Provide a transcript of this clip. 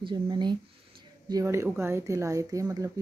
जब मैंने ये वाले उगाए थे, लाए थे, मतलब कि।